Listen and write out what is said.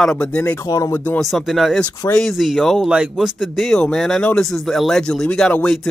But then they caught him with doing something else. It's crazy, yo. Like, what's the deal, man? I know this is allegedly. We gotta wait till